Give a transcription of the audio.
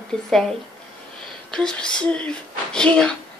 To say Christmas Eve here.